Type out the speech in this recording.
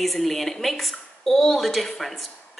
And it makes all the difference.